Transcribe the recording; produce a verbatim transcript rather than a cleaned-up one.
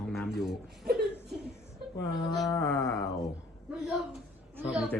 ห้องน้ำอยู่ ว้าว ชอบนี้จัง.